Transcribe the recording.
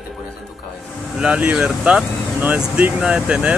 Te pones en tu cabeza. La libertad no es digna de tener.